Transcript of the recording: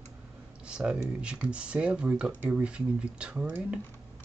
So as you can see, I've already got everything in Victorian.